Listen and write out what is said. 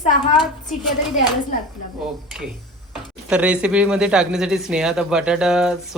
6 सिट्या तरी द्यायलाच लागतील आपल्याला. ओके, तर रेसिपीमध्ये टाकण्यासाठी स्नेहा आता बटाटा.